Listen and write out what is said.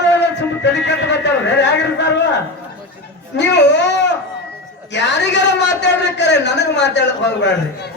ಸುಮ್ಮ ತಲೆ ಕೆಟ್ಟ ಮಾತಾಡೋದು ಯಾಗ್ರಿ ಸರ್? ನೀವು ಯಾರಿಗಾರ ಮಾತಾಡ್ರಿ ಕರೆ, ನನಗ್ ಮಾತಾಡಕ್ ಹೋಗ್ಬೇಡ್ರಿ.